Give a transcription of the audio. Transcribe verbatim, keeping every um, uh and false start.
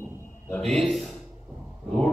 That is root.